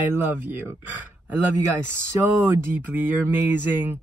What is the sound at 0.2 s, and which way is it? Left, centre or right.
Speech, right.